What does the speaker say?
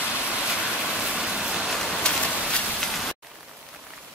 (no speech)